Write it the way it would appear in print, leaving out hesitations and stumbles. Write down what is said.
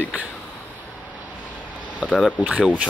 იქ. პატარა კუთხე ურჩა.